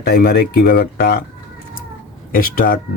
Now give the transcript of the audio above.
টাইমারে কীভাবে একটা স্টার্ট।